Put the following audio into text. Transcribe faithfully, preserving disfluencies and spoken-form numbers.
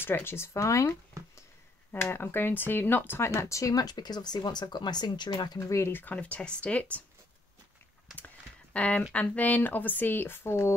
Stretch is fine. Uh, I'm going to not tighten that too much because obviously once I've got my signature in, I can really kind of test it. Um, and then obviously for